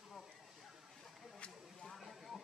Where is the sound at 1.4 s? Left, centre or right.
Left.